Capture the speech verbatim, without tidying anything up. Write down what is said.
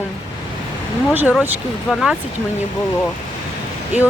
Може, рочків дванадцять мені було. І